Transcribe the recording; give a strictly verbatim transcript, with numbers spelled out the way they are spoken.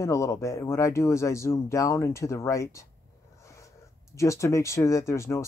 In a little bit. And what I do is I zoom down and to the right just to make sure that there's no